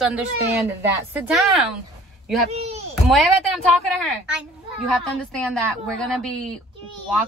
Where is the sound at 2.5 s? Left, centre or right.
Centre.